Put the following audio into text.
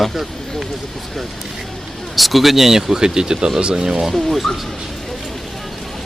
Как можно запускать? Сколько денег вы хотите тогда за него? 180.